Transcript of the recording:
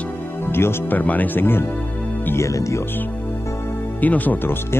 Dios permanece en él y él en Dios. Y nosotros